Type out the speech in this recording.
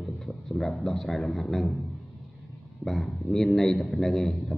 សម្រាប់ដោះស្រាយលំហាត់ហ្នឹង។ បាទ មានន័យតែប៉ុណ្្នឹងឯង។